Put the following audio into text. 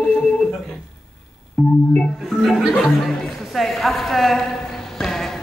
So say after.